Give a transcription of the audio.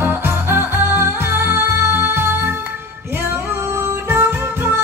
飘浪。